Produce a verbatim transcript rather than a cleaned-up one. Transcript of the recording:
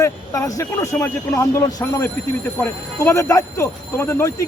তারা যে কোনো সময় যে কোনো আন্দোলন সংগ্রামে পৃথিবীতে করে। তোমাদের দায়িত্ব, তোমাদের নৈতিক।